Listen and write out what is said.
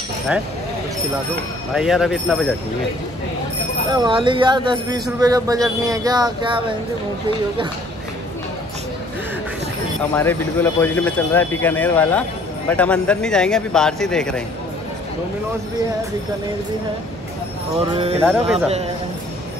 हैं? कुछ खिला दो। भाई यार अभी इतना बजट नहीं है। मालिक यार 10-20 रुपए का बजट नहीं है क्या? क्या बहन जी भूखे ही हो क्या? हमारे बिल्कुल अपोजिट में चल रहा है बीकानेर वाला, बट हम अंदर नहीं जाएंगे, अभी बाहर से ही देख रहे हैं। डोमिनोज भी है, बीकानेर भी है और खिला रहे हो पिज़्ज़ा?